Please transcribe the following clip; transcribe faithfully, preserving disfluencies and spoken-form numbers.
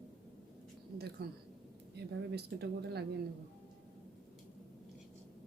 দেখুন, এভাবে বিস্কুটের গুঁড়ো লাগিয়ে নেব।